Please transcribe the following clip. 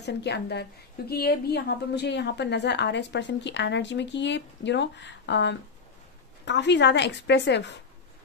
के अंदर, क्योंकि ये भी यहाँ पर मुझे यहाँ पर नजर आ रहा है इस पर्सन की एनर्जी में कि ये काफी ज्यादा एक्सप्रेसिव।